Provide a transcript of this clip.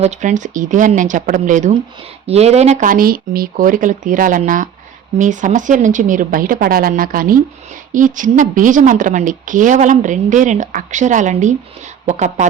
Friends, ఇదే అని నేను చెప్పడం లేదు. ఏదైనా కానీ మీ కోరికలు తీరాలన్నా, మీ సమస్యల నుంచి మీరు బయటపడాలన్నా కానీ ఈ చిన్న బీజ మంత్రం అండి. కేవలం రెండే రెండు అక్షరాలండి. ఒక